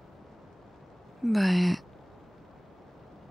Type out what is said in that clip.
But.